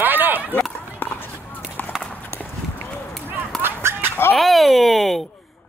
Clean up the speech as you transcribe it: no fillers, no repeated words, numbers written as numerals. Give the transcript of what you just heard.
Line up. Oh!